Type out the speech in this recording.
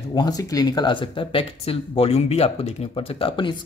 वहाँ से क्लिनिकल आ सकता है। Packed cell volume भी आपको देखने को पड़ सकता है। अपन इस